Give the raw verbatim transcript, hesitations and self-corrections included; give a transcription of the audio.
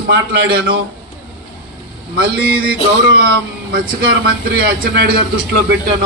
మాట్లాడాను. మళ్ళీ ఇది గౌరవ మత్స్యకార మంత్రి అచ్చెన్నాయుడు గారి దృష్టిలో పెట్టాను.